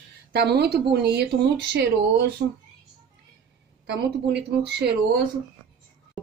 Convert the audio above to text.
Tá muito bonito, muito cheiroso. Tá muito bonito, muito cheiroso.